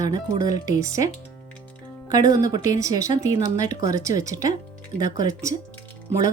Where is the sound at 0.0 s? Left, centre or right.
Centre.